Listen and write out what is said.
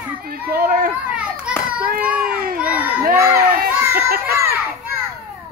2, 3 quarter. 3. Next.